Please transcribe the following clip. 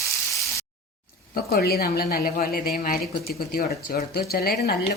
ഇപ്പോൾ കൊള്ളി നമ്മൾ നല്ലപോലെ ഇതേമാതിരി കുത്തി കുത്തി ഉടച്ചു കൊടുത്തു. ചിലർ നല്ല